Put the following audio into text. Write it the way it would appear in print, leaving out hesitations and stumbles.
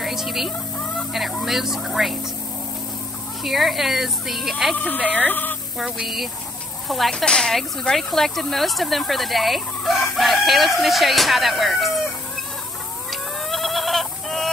ATV, and it moves great. Here is the egg conveyor where we collect the eggs. We've already collected most of them for the day, but Caleb's going to show you how that works.